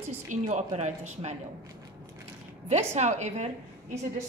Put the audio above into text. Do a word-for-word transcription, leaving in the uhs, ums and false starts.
Is in your operator's manual. This, however, is a